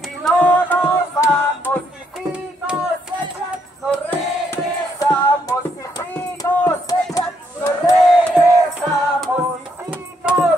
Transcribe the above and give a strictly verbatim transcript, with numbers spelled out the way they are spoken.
Si no nos vamos y si nos echan, nos regresamos. Y si nos echan, nos regresamos. Y si nos